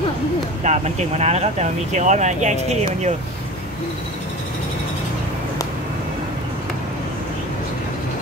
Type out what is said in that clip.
ดาบมันเก่งมานานแล้วครับแต่มันมีเคออสมาแย่งที่มันอยู่